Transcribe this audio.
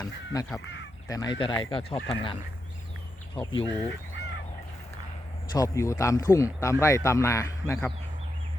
นะครับ แต่ไหนแต่ไรก็ชอบทำงาน ชอบอยู่ตามทุ่งตามไร่ตามนานะครับ